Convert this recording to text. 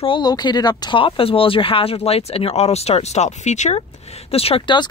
Located up top, as well as your hazard lights and your auto start stop feature. This truck does